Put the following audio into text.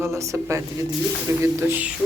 Велосипед від вітру, від дощу.